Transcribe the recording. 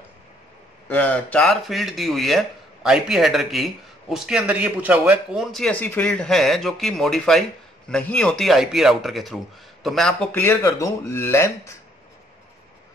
चार फील्ड दी हुई है आईपी हेडर की, उसके अंदर ये पूछा हुआ है कौन सी ऐसी फील्ड है जो कि मॉडिफाई नहीं होती आईपी राउटर के थ्रू। तो मैं आपको क्लियर कर दूं, लेंथ।